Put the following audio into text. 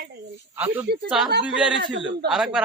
আর তো চার দুই বিয়ারি ছিল আর একবার।